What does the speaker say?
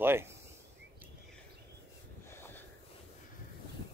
Play.